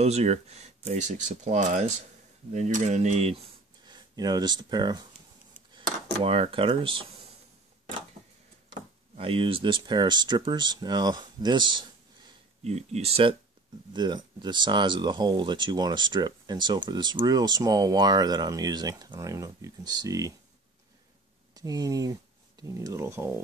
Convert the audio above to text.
Those are your basic supplies. Then you're going to need, just a pair of wire cutters. I use this pair of strippers. Now this, you set the size of the hole that you want to strip. And so for this real small wire that I'm using, I don't even know if you can see, teeny, teeny little hole.